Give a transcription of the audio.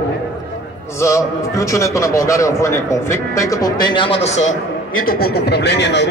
За включването на България в военния конфликт, тъй като те няма да са нито под управление на